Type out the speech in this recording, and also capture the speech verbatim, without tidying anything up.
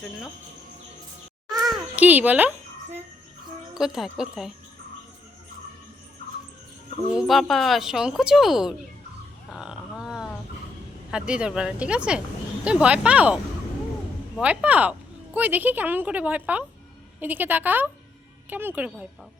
জন্য। কি বলো, কোথায় কোথায়? ও বাবা, শঙ্খচূড়। আহা, হাত দিয়ে ধরবে না, ঠিক আছে? তুমি ভয় পাও? ভয় পাও? কই দেখি কেমন করে ভয় পাও, এদিকে তাকাও, কেমন করে ভয় পাও?